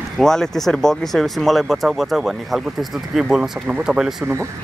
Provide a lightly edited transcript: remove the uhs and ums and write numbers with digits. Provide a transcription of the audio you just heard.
उहाँले त्यसरी बगिसकेपछि मलाई बचाऊ बचाऊ भन्ने खालको त्यस्तो त के बोल्न सक्नुभयो? तपाईँले सुन्नुभयो?